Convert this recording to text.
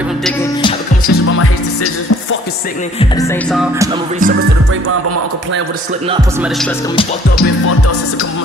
I'm digging. Have a conversation about my hate decisions. Fucking sickening. At the same time, memories surface to the grapevine, but my uncle playing with a slip knot. Put some of the stress, got me fucked up, been fucked up since a couple.